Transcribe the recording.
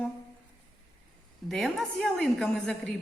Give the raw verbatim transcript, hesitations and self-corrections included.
Де в нас ялинка ми закріплюємо?